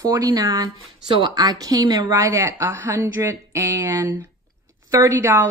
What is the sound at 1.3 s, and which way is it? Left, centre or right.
A woman's voice, right.